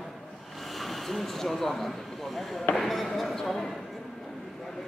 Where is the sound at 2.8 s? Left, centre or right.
Centre.